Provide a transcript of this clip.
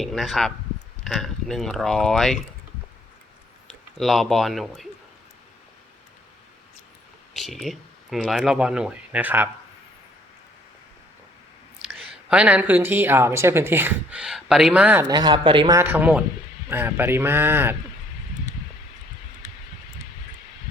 นะครับ100 ลบหน่วย โอเค100ลบหน่วยนะครับ เพราะฉะนั้นพื้นที่ไม่ใช่พื้นที่ ปริมาตรนะครับ ปริมาตรทั้งหมด ปริมาตร